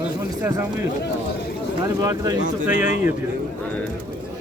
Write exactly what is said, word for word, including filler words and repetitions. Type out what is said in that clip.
Konuşmak istersen buyur. Hani bu arkadaş YouTube'da yayın yapıyor.